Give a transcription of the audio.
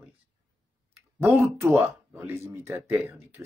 Pour toi, dans les imitateurs du Christ.